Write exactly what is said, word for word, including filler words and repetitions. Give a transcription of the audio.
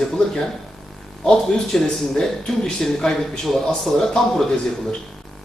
Yapılırken alt ve üst çenesinde tüm dişlerini kaybetmiş olan hastalara tam protez yapılır.